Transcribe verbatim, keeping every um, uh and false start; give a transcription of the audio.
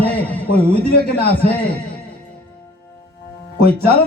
છે, કોઈ ઉદ્વેગના છે, કોઈ ચલ.